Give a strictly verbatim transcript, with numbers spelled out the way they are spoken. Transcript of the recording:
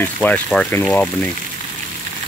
Splash Park in New Albany.